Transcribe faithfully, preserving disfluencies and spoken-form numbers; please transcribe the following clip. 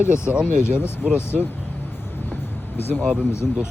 Kısacası anlayacağınız burası bizim abimizin,